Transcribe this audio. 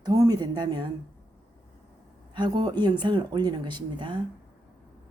도움이 된다면 하고 이 영상을 올리는 것입니다.